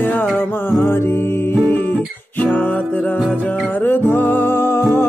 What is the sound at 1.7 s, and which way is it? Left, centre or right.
Music, left.